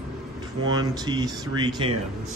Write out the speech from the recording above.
23 cans.